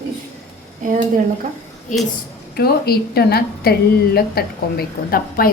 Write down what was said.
ಏನಂತ ಹೇಳಕ್ಕ, ಇಷ್ಟು ಹಿಟ್ಟನ್ನು ತೆಳ್ಳಗೆ ತಟ್ಕೊಬೇಕು, ದಪ್ಪ.